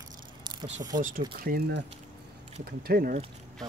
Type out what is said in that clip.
We're supposed to clean the container.